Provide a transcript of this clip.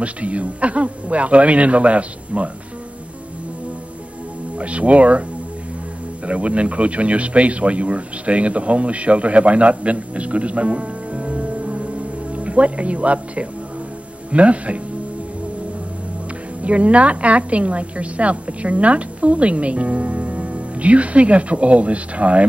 To you. Oh, well. Well, I mean in the last month. I swore that I wouldn't encroach on your space while you were staying at the homeless shelter. Have I not been as good as my word? What are you up to? Nothing. You're not acting like yourself, but you're not fooling me. Do you think after all this time